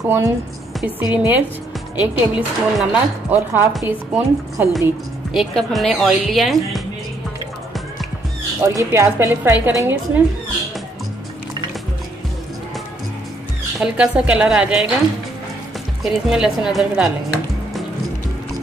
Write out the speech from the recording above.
Spoon पिसी हुई मिर्च, 1 टेबल स्पून नमक और हाफ टी स्पून हल्दी। 1 कप हमने ऑयल लिया है और ये प्याज पहले फ्राई करेंगे। इसमें हल्का सा कलर आ जाएगा, फिर इसमें लहसुन अदरक डालेंगे।